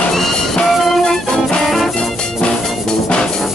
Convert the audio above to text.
(no speech)